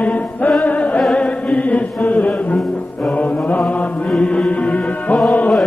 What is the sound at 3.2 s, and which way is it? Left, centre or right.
Mantra, left.